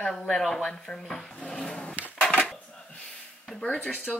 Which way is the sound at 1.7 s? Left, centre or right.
Left.